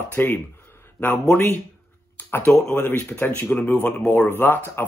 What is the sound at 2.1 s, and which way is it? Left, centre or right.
Speech, left.